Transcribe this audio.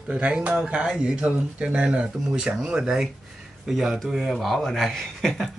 Tôi thấy nó khá dễ thương cho nên là tôi mua sẵn vào đây. Bây giờ tôi bỏ vào đây.